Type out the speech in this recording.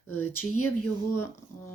Чи є в його